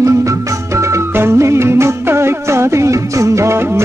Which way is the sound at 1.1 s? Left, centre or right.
Right.